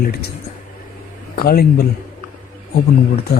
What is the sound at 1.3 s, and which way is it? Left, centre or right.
Speech, left.